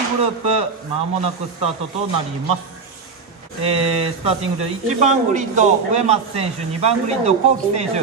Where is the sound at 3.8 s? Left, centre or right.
Centre.